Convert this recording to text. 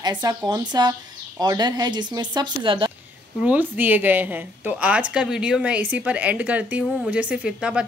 ऐसा कौन सा ऑर्डर है जिसमें सबसे ज़्यादा रूल्स दिए गए हैं। तो आज का वीडियो मैं इसी पर एंड करती हूँ। मुझे सिर्फ इतना।